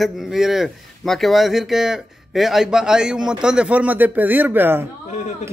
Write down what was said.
Mire, más que va a decir que hay un montón de formas de pedir, ¿verdad? No.